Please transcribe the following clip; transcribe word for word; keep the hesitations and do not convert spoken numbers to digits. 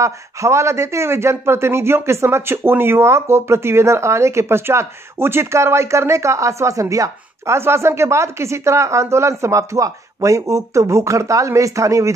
हवाला देते हुए जनप्रतिनिधियों के समक्ष उन युवाओं को प्रतिवेदन आने के पश्चात उचित कार्रवाई करने का आश्वासन दिया। आश्वासन के बाद किसी तरह आंदोलन समाप्त हुआ। वहीं उक्त भूख हड़ताल में स्थानीय।